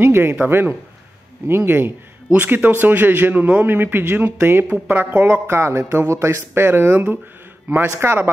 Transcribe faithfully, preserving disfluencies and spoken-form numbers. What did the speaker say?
Ninguém, tá vendo? Ninguém. Os que estão sem um G G no nome me pediram tempo pra colocar, né? Então eu vou estar esperando. Mas, cara,